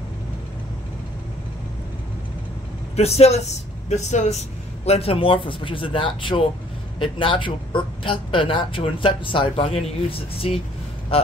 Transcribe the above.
Bacillus lentimorbus, which is a natural insecticide, but I'm going to use it. See.